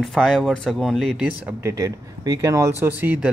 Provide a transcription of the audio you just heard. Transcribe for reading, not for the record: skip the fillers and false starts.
5 hours ago only it is updated. We can also see the